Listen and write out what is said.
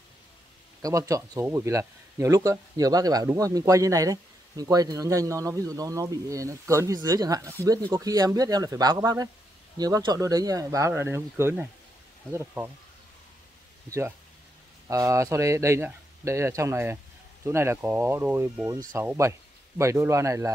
Các bác chọn số bởi vì là nhiều lúc á, nhiều bác thì bảo đúng rồi, mình quay như này đấy, mình quay thì nó nhanh, nó ví dụ nó bị nó cớn phía dưới chẳng hạn, không biết, nhưng có khi em biết em lại phải báo các bác đấy. Nhiều bác chọn đôi đấy báo là đây nó bị cớn này, nó rất là khó, được chưa? Sau đây đây nữa, đây là trong này, chỗ này là có đôi 4 6 7, 7 đôi loa này là.